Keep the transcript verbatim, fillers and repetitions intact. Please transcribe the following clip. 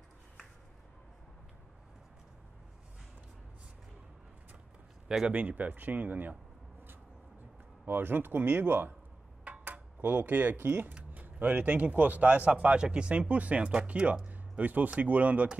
Pega bem de pertinho, Daniel. Ó, junto comigo, ó. Coloquei aqui. Ele tem que encostar essa parte aqui cem por cento. Aqui, ó, eu estou segurando aqui.